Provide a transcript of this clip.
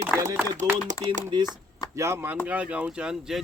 गेले ते 2-3 दीस ह्या मानगाळ गांवच्यान जे.